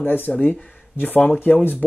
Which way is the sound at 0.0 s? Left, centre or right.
Left.